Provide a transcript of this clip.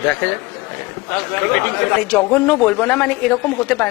দেখা যাক। জঘন্য বলবো না, মানে এরকম হতে পারে।